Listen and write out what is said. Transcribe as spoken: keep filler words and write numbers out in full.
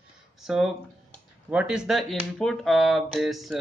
So what is the input of this?